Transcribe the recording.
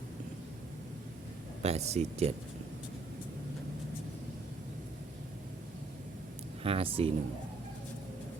847 541.